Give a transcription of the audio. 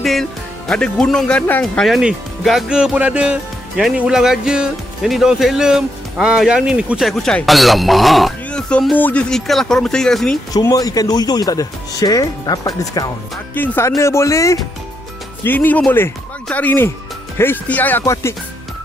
Ada gunung ganang. Ha, yang ni gaga pun ada. Yang ni ular raja. Yang ni daun salem. Ha, yang ni ni kucai-kucai. Alamak. Kira semua jenis ikan lah korang boleh cari kat sini. Cuma ikan duyung je tak ada. Share dapat diskaun. Parking sana boleh, sini pun boleh. Korang cari ni HTI Aquatics.